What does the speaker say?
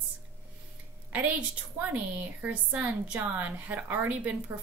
At age 20, her son John had already been